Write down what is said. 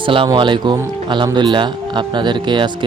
আসসালামু আলাইকুম। আলহামদুলিল্লাহ, আপনাদেরকে আজকে